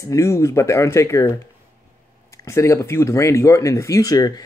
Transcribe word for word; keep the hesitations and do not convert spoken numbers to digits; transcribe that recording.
News about the Undertaker setting up a feud with Randy Orton in the future.